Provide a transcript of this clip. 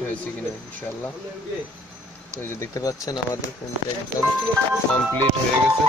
হয়েছে কিনা ইনশাআল্লাহ। তো এই যে দেখতে পাচ্ছেন আমাদের ফোনটা একদম কমপ্লিট হয়ে গেছে।